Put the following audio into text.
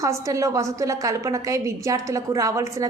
హాస్టల్లో వసతుల కల్పనకై విద్యార్థులకు రావాల్సిన.